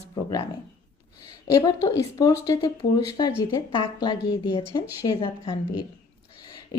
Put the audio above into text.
প্রোগ্রামে। এবার তো স্পোর্টস ডেতে পুরস্কার জিতে তাক লাগিয়ে দিয়েছেন শেহজাদ খান বীর।